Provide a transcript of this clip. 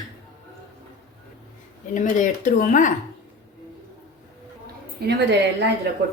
இனிமேல் இதை எடுத்துருவோமா? இனிமேல் இதை எல்லாம் இதில்.